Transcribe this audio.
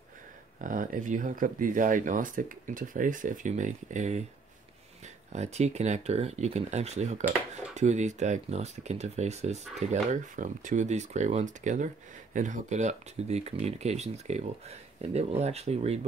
If you hook up the diagnostic interface, if you make a T connector, you can actually hook up two of these diagnostic interfaces together from two of these gray ones together and hook it up to the communications cable, and it will actually read.